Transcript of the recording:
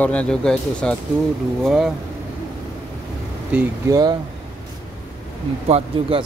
Sensornya juga itu 1, 2, 3, 4 juga.